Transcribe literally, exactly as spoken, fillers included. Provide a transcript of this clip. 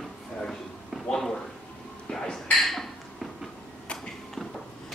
Action. One word. Guys night.